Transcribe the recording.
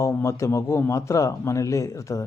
ಮತ್ತು ಮಗು ಮಾತ್ರ ಮನೆಯಲ್ಲಿ ಇರ್ತದೆ.